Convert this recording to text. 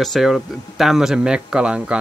Jos sä joudut tämmöisen mekkalan kanssa.